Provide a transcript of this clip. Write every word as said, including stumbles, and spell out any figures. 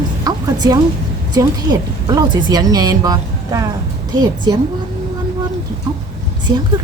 เอ้าคันเสียงเสียงเทศน์เราสิเสียงไงบ่ จ้า เทศน์เสียงวันวันวันเอ้าเสียงคือ